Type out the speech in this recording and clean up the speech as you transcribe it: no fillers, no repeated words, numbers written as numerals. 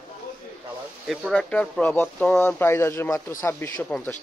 এই প্রোডাক্টটার বর্তমান প্রাইস আসবে মাত্র 2650।